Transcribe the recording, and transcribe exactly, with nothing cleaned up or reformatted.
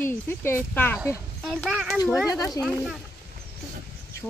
Gì thế chè tà thế. Chúa thế đó gì.